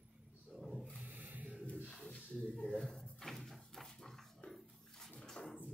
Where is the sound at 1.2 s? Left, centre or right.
Right.